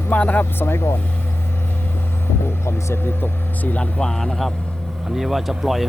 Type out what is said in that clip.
มานะครับ สมัยก่อน โอ้คอนเซ็ปต์นี่ตก4 ล้านกว่านะครับ อันนี้ว่าจะปล่อย